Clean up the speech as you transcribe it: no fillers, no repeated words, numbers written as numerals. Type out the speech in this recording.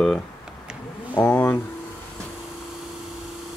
On.